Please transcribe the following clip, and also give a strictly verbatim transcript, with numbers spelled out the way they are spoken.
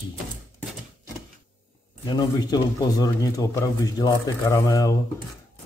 Jenom bych chtěl upozornit, opravdu, když děláte karamel,